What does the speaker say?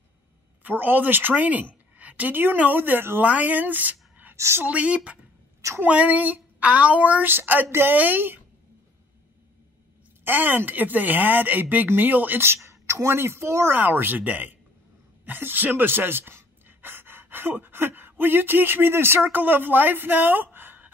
for all this training. Did you know that lions sleep 20 hours a day? And if they had a big meal, it's 24 hours a day. Simba says, will you teach me the circle of life now?